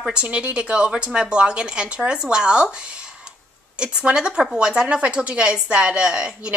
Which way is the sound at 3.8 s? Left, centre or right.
Centre.